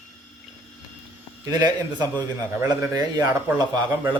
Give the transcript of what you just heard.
ഇതിൽ എന്ത് സംഭവിക്കുന്ന നോക്കാം. വെള്ളത്തിലിട്ട് ഈ അടപ്പുള്ള ഭാഗം വെള്ളത്തിൽ.